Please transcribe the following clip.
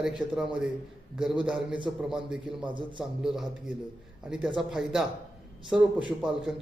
कार्यक्षेत्रामध्ये गर्भधारणेचं प्रमाण देखील माझं चांगलं राहत गेलं आणि त्याचा फायदा सर्व पशुपालकांच्या.